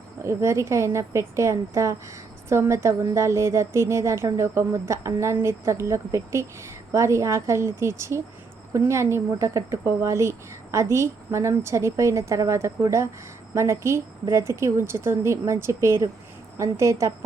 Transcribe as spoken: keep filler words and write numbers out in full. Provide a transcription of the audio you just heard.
ఎవరికైనా పెట్టే అంత స్తోమత ఉందా లేదా? తినే దాంట్లో నుండి ఒక ముద్ద అన్నాన్ని ఇతరులకు పెట్టి వారి ఆకలిని తీర్చి పుణ్యాన్ని మూటకట్టుకోవాలి. అది మనం చనిపోయిన తర్వాత కూడా మనకి బ్రతికి ఉంచుతుంది మంచి పేరు. అంతే తప్ప.